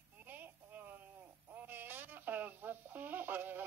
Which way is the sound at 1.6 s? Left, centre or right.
Right.